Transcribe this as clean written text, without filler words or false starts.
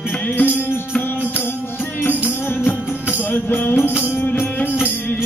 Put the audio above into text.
Krishna Bansidhar बजाऊ Murali.